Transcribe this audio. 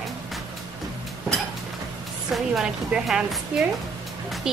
So you want to keep your hands here.